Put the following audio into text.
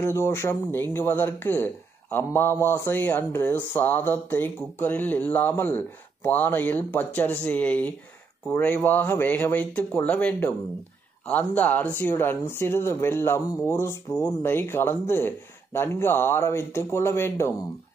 தோஷம் நீங்குவதற்கு அமாவாசை அன்று சாதத்தை குக்கரில் இல்லாமல் பானையில் பச்சரிசியை குழைவாக வேக வைத்துக் கொள்ள வேண்டும். அந்த அரிசியுடன் சிறிது வெல்லம், ஒரு ஸ்பூன் நெய் கலந்து நன்கு ஆற வைத்துக் கொள்ள வேண்டும்.